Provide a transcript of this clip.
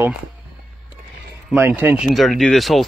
My intentions are to do this whole